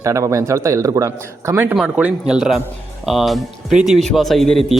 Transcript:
ಟಾಟಾ ಬಾಬಾ ಅಂತ ಹೇಳ್ತಾ ಎಲ್ಲರೂ ಕೂಡ ಕಮೆಂಟ್ ಮಾಡ್ಕೊಳ್ಳಿ. ಎಲ್ಲರ ಪ್ರೀತಿ ವಿಶ್ವಾಸ ಇದೇ ರೀತಿ.